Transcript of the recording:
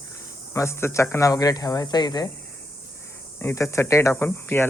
मस्त चकना वगैरे ठेवायचा इथे, इथे चटई टाकून पियाला.